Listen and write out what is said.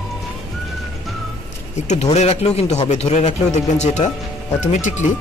একটু ধরে রাখলেও কিন্তু হবে, ধরে রাখলেও দেখবেন যে এটা অটোমেটিকলি।